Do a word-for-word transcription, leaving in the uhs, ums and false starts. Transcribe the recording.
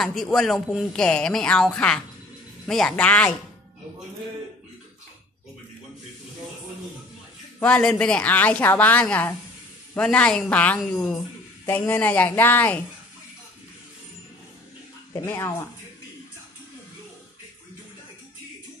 ที่อ้วนลงพุงแก่ไม่เอาค่ะ ไม่อยากได้ ว่าเดินไปในอายชาวบ้านค่ะ ว่าหน้ายังบางอยู่ แต่เงินน่ะอยากได้ แต่ไม่เอาอ่ะ